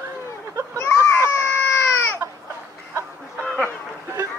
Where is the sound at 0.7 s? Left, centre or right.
Left.